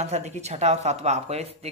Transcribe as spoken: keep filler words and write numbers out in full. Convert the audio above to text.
Answer देखिए छठा और सातवां आपको।